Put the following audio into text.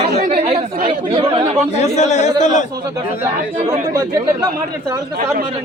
రెండు బడ్జెట్లు మాట్లాడు సార్, సార్ మాట్లాడండి.